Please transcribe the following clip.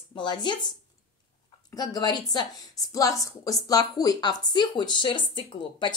Молодец. Как говорится, с плохой овцы хоть шерсти клок.